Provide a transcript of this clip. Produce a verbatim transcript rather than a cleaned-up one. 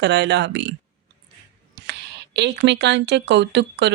करायला हवी. एकमेकांचे कौतुक करून.